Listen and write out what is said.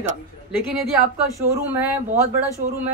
लेकिन यदि आपका शोरूम है, बहुत बड़ा शोरूम है।